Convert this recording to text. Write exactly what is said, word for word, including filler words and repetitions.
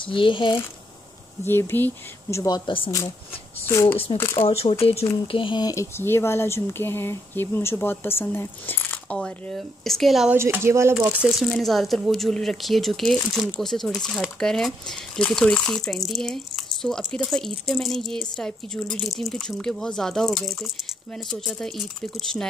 ये है, ये भी मुझे बहुत पसंद है। सो, इसमें कुछ और छोटे झुमके हैं, एक ये वाला झुमके हैं, ये भी मुझे बहुत पसंद है। और इसके अलावा जो ये वाला बॉक्स है इसमें मैंने ज़्यादातर वो ज्वेलरी रखी है जो कि झुमकों से थोड़ी सी हटकर है, जो कि थोड़ी सी ट्रेंडी है। सो, अब की दफ़ा ईद पे मैंने ये इस टाइप की ज्वेलरी ली थी, उनके झुमके बहुत ज़्यादा हो गए थे, तो मैंने सोचा था ईद पे कुछ नया।